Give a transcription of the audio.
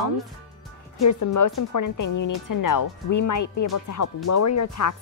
Here's the most important thing you need to know. We might be able to help lower your tax.